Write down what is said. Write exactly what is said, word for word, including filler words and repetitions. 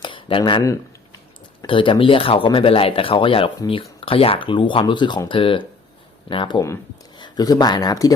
ดังนั้น เธอจะไม่เลือกเขาก็ไม่เป็นไร แต่เขาก็อยากมีเขาอยากรู้ความรู้สึกของเธอ นะครับผม โจชัวบะนะครับที่